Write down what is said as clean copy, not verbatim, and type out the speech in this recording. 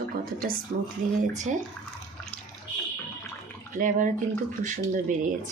কতটা স্মুথলি হয়েছে, ফ্লেভারও কিন্তু খুব সুন্দর বেরিয়েছে।